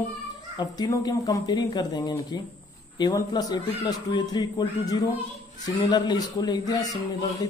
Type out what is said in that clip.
अब तीनों की हम कंपेयरिंग कर देंगे इनकी, a1 plus a2 plus 2a3 equal to 0। Similarly इसको लिख दिया, सिमिलरली।